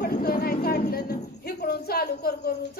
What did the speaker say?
फडकं नाही काढलं न इकडून चालू कर करू.